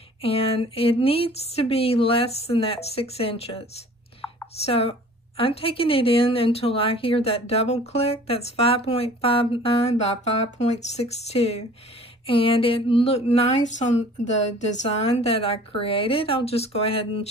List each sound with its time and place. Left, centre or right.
0.2 s speech: left